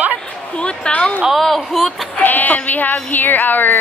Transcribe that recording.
Hutaw. Oh, Hutaw. And we have here our